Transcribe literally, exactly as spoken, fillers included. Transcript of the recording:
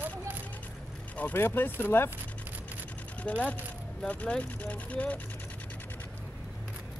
Over here, please, to the left. To the left. Lovely, thank you.